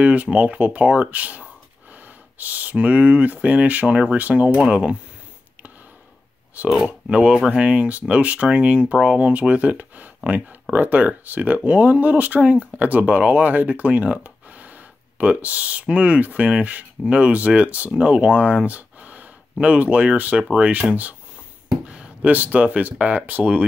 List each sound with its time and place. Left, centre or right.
0.0 s speech: right
4.6 s speech: right
6.6 s speech: right
6.9 s speech: right
21.8 s a sound: right
22.3 s speech: right